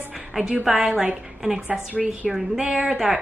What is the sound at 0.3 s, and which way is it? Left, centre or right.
A woman's voice, centre.